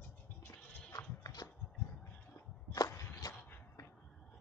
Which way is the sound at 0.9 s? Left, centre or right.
Left.